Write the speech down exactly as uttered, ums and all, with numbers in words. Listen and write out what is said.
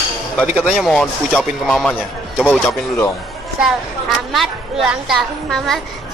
Tadi katanya mau ucapin ke mamanya. Coba ucapin dulu dong. Selamat ulang tahun, Mama.